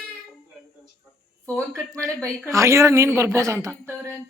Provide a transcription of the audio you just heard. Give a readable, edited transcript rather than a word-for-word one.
Phone cut ಮಾಡಿ bike. ಹಾಗಿದ್ರೆ ನೀನು ಬರ್ಬೋದಂತ. ತಿಂತವ್ರೆ ಅಂತ.